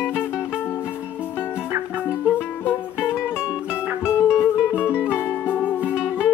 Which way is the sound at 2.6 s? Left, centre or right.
Left.